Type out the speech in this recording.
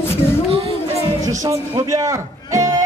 Je chante trop bien.